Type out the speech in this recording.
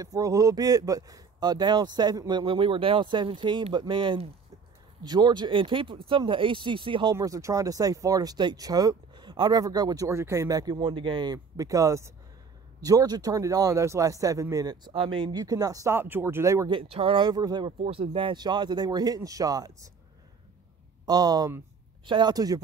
For a little bit, but down 7 when we were down 17. But man, Georgia and people, some of the ACC homers are trying to say Florida State choked. I'd rather go with Georgia came back and won the game because Georgia turned it on those last 7 minutes. I mean, you cannot stop Georgia. They were getting turnovers, they were forcing bad shots, and they were hitting shots. Shout out to